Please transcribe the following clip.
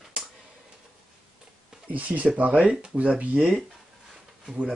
Ici c'est pareil, vous habillez, vous la